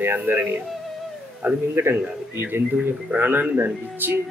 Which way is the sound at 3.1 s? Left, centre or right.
Right.